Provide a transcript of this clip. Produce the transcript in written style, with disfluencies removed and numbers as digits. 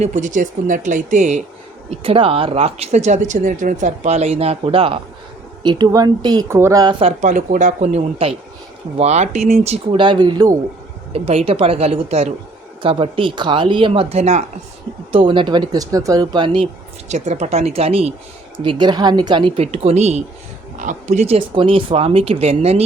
పూజ చేసుకున్నట్లయితే ఇక్కడ రాక్షస జాతి చెందినటువంటి సర్పాలైనా కూడా ఎటువంటి క్రూర సర్పాలు కూడా కొన్ని ఉంటాయి, వాటి నుంచి కూడా వీళ్ళు బయటపడగలుగుతారు. కాబట్టి కాళీయ మర్దనతో ఉన్నటువంటి కృష్ణ స్వరూపాన్ని చిత్రపటాన్ని కానీ విగ్రహాన్ని కానీ పెట్టుకొని పూజ చేసుకొని స్వామికి వెన్నని.